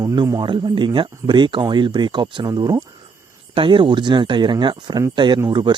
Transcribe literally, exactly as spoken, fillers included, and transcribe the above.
ஒன்று மாடல் வண்டிங்க. Break oil break option வந்து வரும். Tyre original டயருங்க. ஃப்ரண்ட் டயர் நூறு.